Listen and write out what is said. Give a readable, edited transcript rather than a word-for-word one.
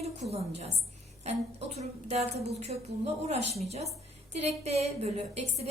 Kullanacağız. Yani oturup delta bul, kök bulla uğraşmayacağız. Direkt b bölü eksi b.